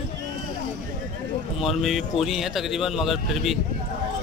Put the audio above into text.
उम्र में भी पूरी है तकरीबन, मगर फिर भी।